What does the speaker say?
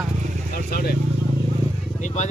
சாப்பிடு சாப்பிடு. நீ பாதி.